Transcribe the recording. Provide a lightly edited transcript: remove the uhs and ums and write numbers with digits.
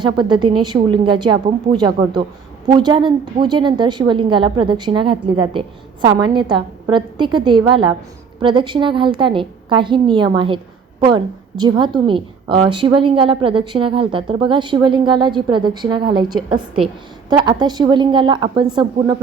अशा पद्धतीने शिवलिंगाची आपण पूजा करतो. पूजेनंतर शिवलिंगाला प्रदक्षिणा घातली जाते. सामान्यतः प्रत्येक देवाला प्रदक्षिणा घालताना काही नियम आहेत, पण जेव्हा तुम्ही शिवलिंगाला प्रदक्षिणा घालता तर बघा, शिवलिंगाला जी प्रदक्षिणा घालायची असते तर आता शिवलिंगाला आपण संपूर्ण.